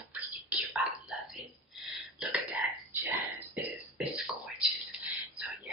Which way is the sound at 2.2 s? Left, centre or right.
Centre.